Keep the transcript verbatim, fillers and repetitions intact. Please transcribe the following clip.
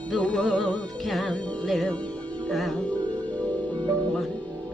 The world can live as one.